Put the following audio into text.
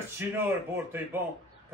Qinor burë të i bon.